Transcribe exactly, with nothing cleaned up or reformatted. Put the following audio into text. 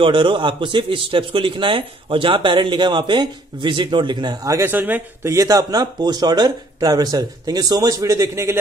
Order हो, आपको सिर्फ इस स्टेप्स को लिखना है और जहां पेरेंट लिखा है वहां पे विजिट नोड लिखना है। आगे समझ में? तो ये था अपना post order traversal. Thank you so much video देखने के लिए।